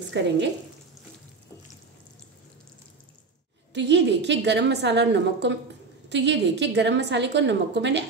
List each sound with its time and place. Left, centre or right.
0.2 s a woman's voice: right
3.7 s a woman's voice: right